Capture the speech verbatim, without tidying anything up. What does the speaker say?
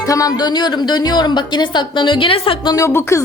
Tamam, dönüyorum dönüyorum. Bak yine saklanıyor. Yine saklanıyor bu kız.